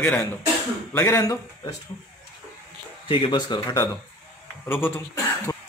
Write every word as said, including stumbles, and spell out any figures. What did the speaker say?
लगे रहने दो, लगे रहने दो पेस्ट को। ठीक है, बस करो, हटा दो, रुको तुम।